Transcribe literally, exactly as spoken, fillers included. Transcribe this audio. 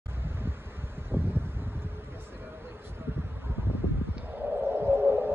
Guess they got a late start.